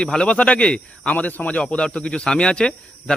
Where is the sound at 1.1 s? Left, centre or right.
Left.